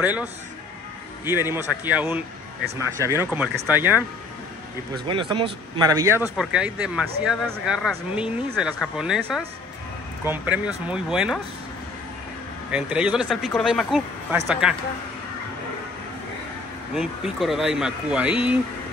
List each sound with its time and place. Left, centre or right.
0.0 s speech: centre
2.6 s speech: right
3.0 s speech: centre
12.7 s speech: centre
16.9 s speech: centre